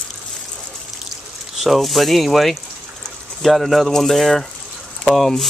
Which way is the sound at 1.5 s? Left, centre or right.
Centre.